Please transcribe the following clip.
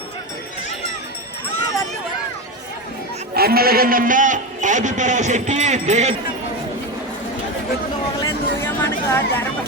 అమ్మలగన్నమ్మ Adiparashakti Jagat.